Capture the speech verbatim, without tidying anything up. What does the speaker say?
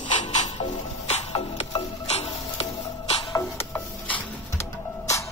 (no speech)